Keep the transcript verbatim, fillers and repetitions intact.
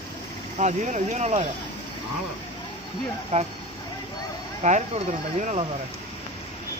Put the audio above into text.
ആ ജീവൻ ജീവനുള്ളതാ. കയറിട്ട് കൊടുത്തിട്ടുണ്ട്. ജീവനുള്ള സാറേ.